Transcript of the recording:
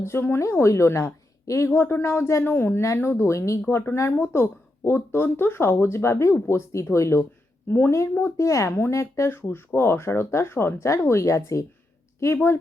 মনে হইল না। এই ঘটনাও যেন অন্যান্য দৈনিক ঘটনার মতো অত্যন্ত সহজভাবে উপস্থিত হইল। মনের মধ্যে এমন একটা শুষ্ক অসাড়তার সঞ্চার হইয়াছে, কেবল।